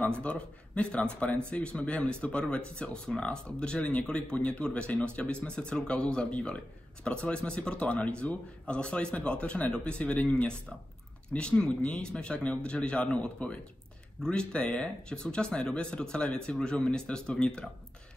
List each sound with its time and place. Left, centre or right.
0.0 s speech: left